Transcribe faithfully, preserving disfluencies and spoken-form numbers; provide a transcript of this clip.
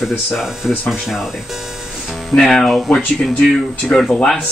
For this, uh, for this functionality. Now, what you can do to go to the last